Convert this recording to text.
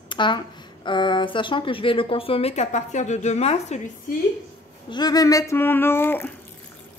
Hein, sachant que je vais le consommer qu'à partir de demain, celui-ci. Je vais mettre mon eau.